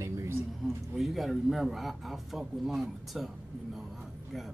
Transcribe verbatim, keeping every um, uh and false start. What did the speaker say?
Their music. Mm-hmm. Well, you got to remember, I, I fuck with Lima tough. You know, I got.